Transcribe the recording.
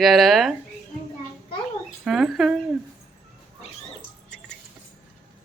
గారా? ఆహా.